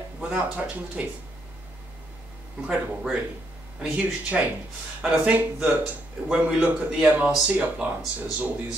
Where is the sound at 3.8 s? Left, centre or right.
Centre.